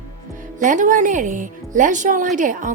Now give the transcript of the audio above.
လမ်းတစ်ဝက်နဲ့တင်လက်လျှော့လိုက်တဲ့အောင်။